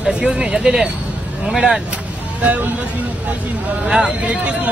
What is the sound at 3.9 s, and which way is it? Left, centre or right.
Speech, centre.